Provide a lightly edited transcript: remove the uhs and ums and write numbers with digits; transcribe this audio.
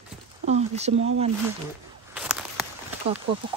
อ๋อ the small one here. ครอบครัวพวก